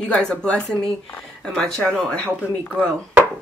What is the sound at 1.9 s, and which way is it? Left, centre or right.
Speech, centre.